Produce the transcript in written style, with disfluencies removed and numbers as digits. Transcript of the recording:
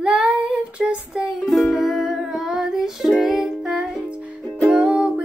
Life just ain't fair, all these street lights glowing.